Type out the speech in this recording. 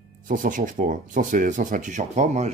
Ça change pas. Hein. Ça, c'est un t-shirt femme. Hein.